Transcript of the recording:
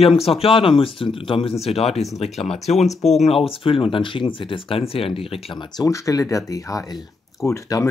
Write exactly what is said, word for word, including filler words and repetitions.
Die haben gesagt, ja, dann müssen, dann müssen Sie da diesen Reklamationsbogen ausfüllen und dann schicken Sie das Ganze an die Reklamationsstelle der D H L. Gut, da